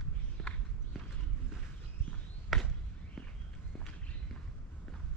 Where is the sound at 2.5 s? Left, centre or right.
Centre.